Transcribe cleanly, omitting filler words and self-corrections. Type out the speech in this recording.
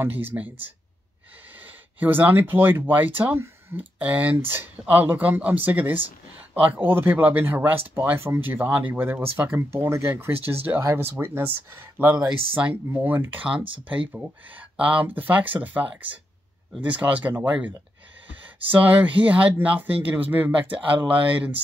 His means. He was an unemployed waiter, and oh look, I'm sick of this. Like all the people I've been harassed by from Givanni, whether it was fucking born again Christians, Jehovah's Witness, a lot of these Saint Mormon cunts of people. The facts are the facts. This guy's gotten away with it. So he had nothing, and he was moving back to Adelaide and